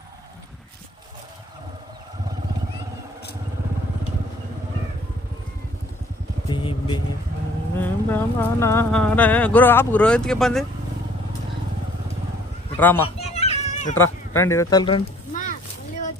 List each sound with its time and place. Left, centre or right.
6.5 s vehicle: centre
7.8 s speech: centre
12.7 s speech: centre
13.1 s a sound: left
13.9 s speech: centre; by 15.5 s left